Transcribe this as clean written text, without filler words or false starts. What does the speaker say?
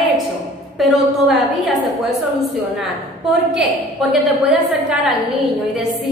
Hecho, pero todavía se puede solucionar. ¿Por qué? Porque te puede acercar al niño y decir,